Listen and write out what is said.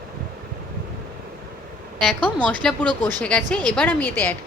দেখো মশলা পুরো কষে গেছে। এবার আমি এতে অ্যাড